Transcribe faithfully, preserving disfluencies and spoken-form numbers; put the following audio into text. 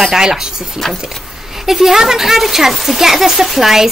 Add eyelashes if you wanted. If you haven't had a chance to get the supplies,